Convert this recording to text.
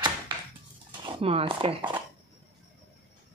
Mask है।